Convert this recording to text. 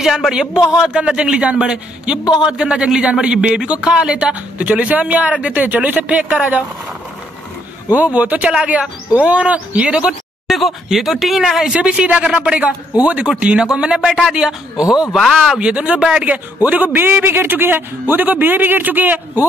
जानवर, ये बहुत गंदा जंगली जानवर है, ये बहुत गंदा जंगली जानवर, ये बेबी को खा लेता। तो चलो इसे हम यहाँ रख देते हैं, चलो इसे फेंक कर आ जाओ। ओ वो तो चला गया। ओ नो, ये देखो देखो ये तो टीना है, इसे भी सीधा करना पड़ेगा। ओहो देखो टीना को मैंने बैठा दिया। ओहो वाह, ये दोनों तो बैठ गए। वो देखो बेबी गिर चुकी है, वो देखो बेबी गिर चुकी है।